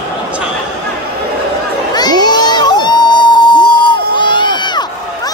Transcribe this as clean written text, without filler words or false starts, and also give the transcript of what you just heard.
자.